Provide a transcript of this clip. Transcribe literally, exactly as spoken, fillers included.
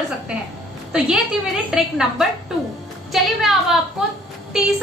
सकते हैं। तो ये थी मेरी trick number two. चलिए मैं अब आपको तीसरा।